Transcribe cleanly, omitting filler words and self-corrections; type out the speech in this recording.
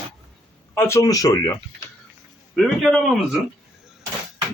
Açılmış oluyor. Bebek arabamızın.